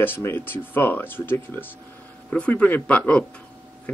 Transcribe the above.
Decimated too far, it's ridiculous. But if we bring it back up, can